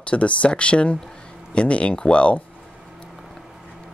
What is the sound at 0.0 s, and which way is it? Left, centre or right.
Speech, left.